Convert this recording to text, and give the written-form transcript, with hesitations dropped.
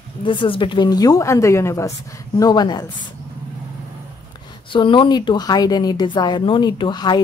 This is between you and the universe, no one else. So no need to hide any desire, no need to hide.